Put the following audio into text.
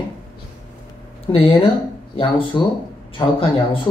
근데 얘는 양수, 좌극한 양수,